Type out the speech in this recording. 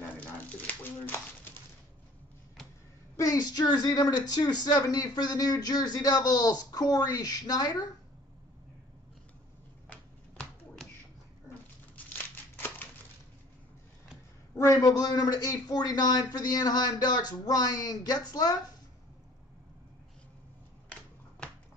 99 for the Oilers. Base jersey number to 270 for the New Jersey Devils, Cory Schneider. Cory Schneider. Rainbow blue number to 849 for the Anaheim Ducks, Ryan Getzlaf.